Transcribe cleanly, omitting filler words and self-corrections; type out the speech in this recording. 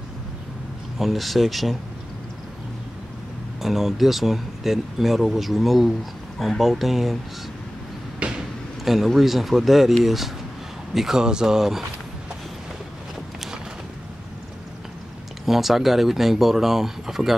On this section, and on this one, that metal was removed on both ends. And the reason for that is because once I got everything bolted on, I forgot.